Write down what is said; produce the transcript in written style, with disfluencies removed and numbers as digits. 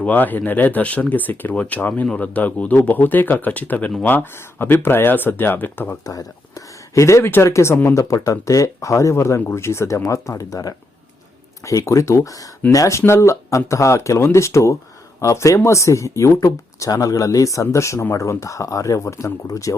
ಹಿನ್ನೆಲೆ ದರ್ಶನ್ಗೆ ಸಿಕ್ಕಿರುವ ಜಾಮೀನು ರದ್ದಾಗುವುದು ಬಹುತೇಕ ಖಚಿತವೆನ್ನುವ ಅಭಿಪ್ರಾಯ ಸದ್ಯ ವ್ಯಕ್ತವಾಗ್ತಾ ಇದೆ. ಇದೇ ವಿಚಾರಕ್ಕೆ ಸಂಬಂಧಪಟ್ಟಂತೆ ಆರ್ಯವರ್ಧನ್ ಗುರೂಜಿ ಸದ್ಯ ಮಾತನಾಡಿದ್ದಾರೆ. ಈ ಕುರಿತು ನ್ಯಾಷನಲ್ ಅಂತಹ ಕೆಲವೊಂದಿಷ್ಟು ಫೇಮಸ್ ಯೂಟ್ಯೂಬ್ ಚಾನೆಲ್ಗಳಲ್ಲಿ ಸಂದರ್ಶನ ಮಾಡಿರುವಂತಹ ಆರ್ಯವರ್ಧನ್ ಗುರೂಜಿ.